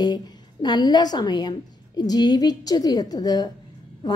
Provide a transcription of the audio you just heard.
നല്ല സമയം ജീവിച്ചു തീർത്തത്.